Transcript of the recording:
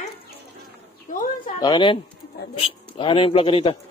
Doon sa Akin na yan. Psst, akin na yung plug kanita.